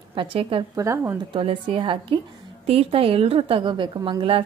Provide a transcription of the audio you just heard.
ಪಚ್ಚೆ ಕರ್ಪೂರ, ಒಂದು ತುಳಸಿ ಹಾಕಿ ತೀರ್ಥ ಎಲ್ಲರೂ ತಗೋಬೇಕು. ಮಂಗಳಾರತಿ.